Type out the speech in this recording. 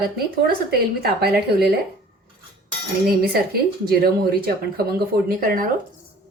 नाही. थोडंसं तेल मी तापायला ठेवलेलं आहे आणि नेहमीसारखी जिरं मोहरीची आपण खमंग फोडणी करणार आहोत.